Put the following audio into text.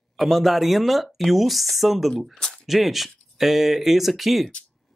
A mandarina e o sândalo. Gente, esse aqui.